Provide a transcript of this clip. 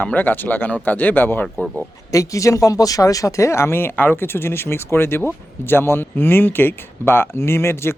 আমরা গাছ লাগানোর কাজে ব্যবহার করব। এই কিচেন কম্পোস্ট সারের সাথে আমি আরও কিছু জিনিস মিক্স করে দিব, যেমন নিম কেক বা নিমের যে